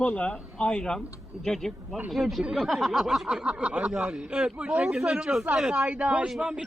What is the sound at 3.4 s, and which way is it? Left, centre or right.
Speech, centre.